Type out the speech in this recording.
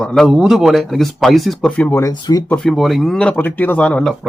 അല്ലാതെ ഊത് പോലെ അല്ലെങ്കിൽ സ്പൈസി പെർഫ്യൂം പോലെ സ്വീറ്റ് പെർഫ്യൂം പോലെ ഇങ്ങനെ പ്രൊജക്ട് ചെയ്യുന്ന സാധനമല്ല.